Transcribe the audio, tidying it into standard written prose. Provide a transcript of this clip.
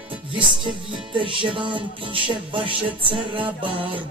Jistě víte, že vám píše vaše dcera Barbora.